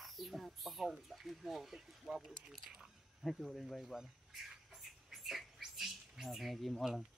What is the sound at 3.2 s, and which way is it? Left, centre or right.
Speech, centre.